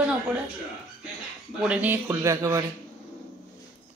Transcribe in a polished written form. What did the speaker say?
না, ওপরে পরে নিয়ে খুলবে একেবারে।